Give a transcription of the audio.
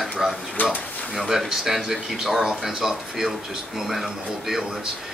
Drive as well. You know, that extends it, keeps our offense off the field, just momentum, the whole deal. That's